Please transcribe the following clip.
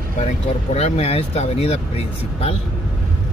Para incorporarme a esta avenida principal.